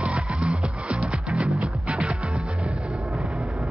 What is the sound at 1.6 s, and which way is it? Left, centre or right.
Music, right.